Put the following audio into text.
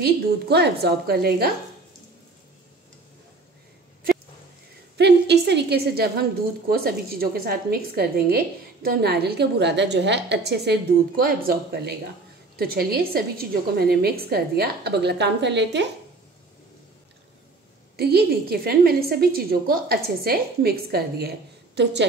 दूध को एब्जॉर्ब कर लेगा। फ्रेंड, इस तरीके से जब हम दूध को सभी चीज़ों के साथ मिक्स कर देंगे तो नारियल का बुरादा जो है अच्छे से दूध को एब्जॉर्ब कर लेगा। तो चलिए सभी चीज़ों को मैंने मिक्स कर दिया। अब अगला काम कर लेते हैं। तो ये देखिए फ्रेंड, मैंने सभी चीज़ों को अच्छे से मिक्स कर दिया है। तो चलिए।